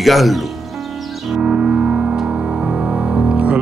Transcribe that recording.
Gallu.